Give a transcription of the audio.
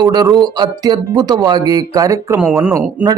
ಗೌಡರು ಅತ್ಯದ್ಭುತವಾಗಿ ಕಾರ್ಯಕ್ರಮವನ್ನು.